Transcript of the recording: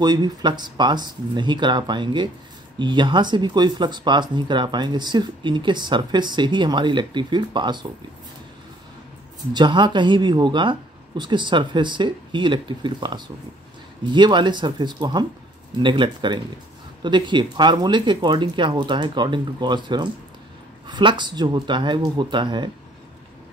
कोई भी flux pass नहीं करा पाएंगे, यहाँ से भी कोई फ्लक्स पास नहीं करा पाएंगे, सिर्फ इनके सरफेस से ही हमारी electric field pass होगी। जहाँ कहीं भी होगा उसके सरफेस से ही electric field pass होगी। ये वाले सरफेस को हम नेग्लेक्ट करेंगे। तो देखिए फार्मूले के अकॉर्डिंग क्या होता है, according to Gauss theorem flux जो होता है वो होता है।